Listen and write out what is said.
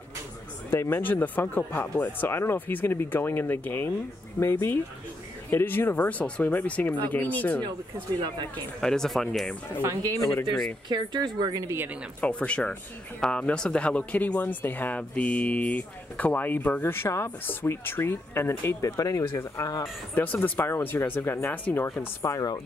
They mentioned the Funko Pop Blitz, so I don't know if he's going to be going in the game, maybe. It is Universal, so we might be seeing him in the game soon. We need to know because we love that game. It is a fun game. It's a fun game, and if there's characters, we're going to be getting them. Oh, for sure. They also have the Hello Kitty ones. They have the Kawaii Burger Shop, Sweet Treat, and then 8-Bit. But anyways, guys, they also have the Spyro ones here, guys. They've got Gnasty Gnorc and Spyro.